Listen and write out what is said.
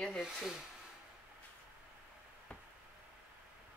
Your hair too.